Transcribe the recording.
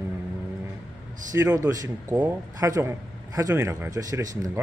씨로도 심고 파종이라고 하죠. 씨를 심는 걸.